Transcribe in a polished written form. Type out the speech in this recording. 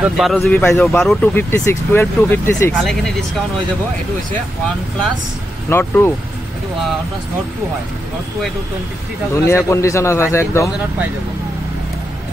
12 GB পাই যাব, 12 256, 12 256। ভালেখিনি discount হৈ যাব। এইটো হৈছে one plus Nord 2। এইটো one plus Nord 2 হয়। নৰ্ড 2 এইটো 23,000। ধুনীয়া কণ্ডিশ্যন আছে একদম। পাই যাব।